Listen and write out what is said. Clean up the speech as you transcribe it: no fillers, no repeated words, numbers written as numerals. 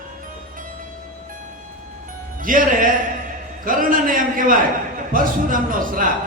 જ્યારે કર્ણને એમ કહેવાય કે પરશુરામનો શ્રાપ.